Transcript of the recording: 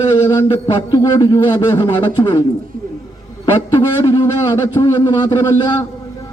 ഏതാണ്ട് 10 കോടി രൂപ അദ്ദേഹം അടച്ചു കഴിഞ്ഞു. 10 കോടി രൂപ അടച്ചു എന്ന് മാത്രമല്ല,